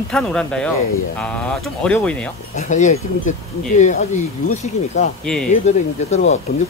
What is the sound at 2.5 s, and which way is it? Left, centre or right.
Speech, left.